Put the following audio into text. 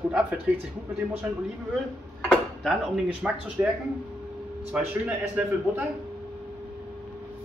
Gut ab, verträgt sich gut mit dem Muscheln Olivenöl. Dann, um den Geschmack zu stärken, zwei schöne Esslöffel Butter.